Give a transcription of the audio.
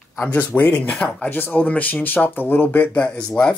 I'm just waiting now. I just owe the machine shop the little bit that is left.